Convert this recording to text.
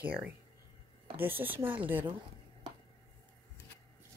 Carry. This is my little.